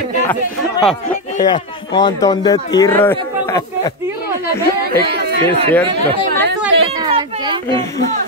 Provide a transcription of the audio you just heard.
Un montón de tirros. Sí, es cierto.